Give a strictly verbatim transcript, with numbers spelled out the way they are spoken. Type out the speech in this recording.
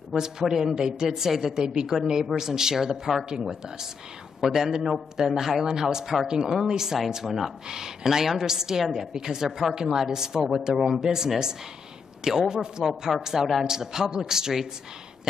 Was put in, they did say that they'd be good neighbors and share the parking with us. Well, then the no, then the Highland House parking only signs went up. And I understand that because their parking lot is full with their own business. The overflow parks out onto the public streets.